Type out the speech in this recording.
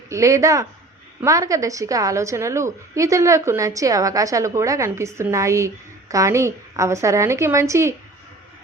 లేదా మార్గదర్శక ఆలోచనలు ఇతరులకు నచ్చే అవకాశాలు కూడా కనిపిస్తున్నాయి. కానీ అవసరానికి మంచి.